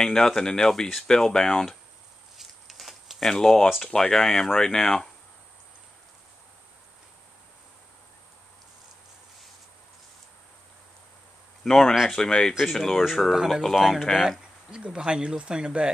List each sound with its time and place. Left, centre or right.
0.0 s speech: centre
2.3 s a sound: centre
3.3 s speech: centre
11.6 s speech: centre
13.3 s speech: centre
14.7 s speech: centre